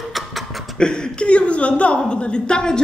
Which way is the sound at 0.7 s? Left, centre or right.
Centre.